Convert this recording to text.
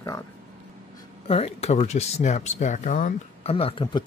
On. All right, cover just snaps back on. I'm not going to put